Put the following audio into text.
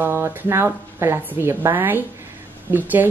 ត្នោតកន្លះស្លាបព្រាបាយ ប៊ីចេង។